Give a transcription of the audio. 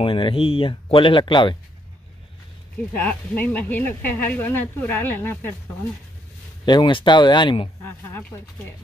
Energía. ¿Cuál es la clave? Quizá, me imagino que es algo natural en la persona. Es un estado de ánimo. Ajá, porque